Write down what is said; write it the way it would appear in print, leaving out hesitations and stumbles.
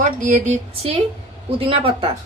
দিয়ে দিচ্ছি পুদিনা পাতা।